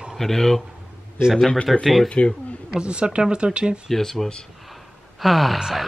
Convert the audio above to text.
I know. They September 13th? Too. Was it September 13th? Yes, it was.